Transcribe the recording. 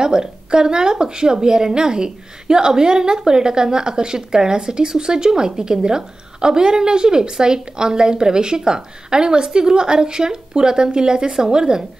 वर कर्नाळा पक्षी अभयारण्य आहे. या अभयारण्यात पर्यटकांना आकर्षित करण्यासाठी सुसज्ज माहिती केंद्र, अभयारण्याची वेबसाईट, ऑनलाईन प्रवेशिका आणि वसतिगृह आरक्षण, पुरातन किल्ल्याचे संवर्धन.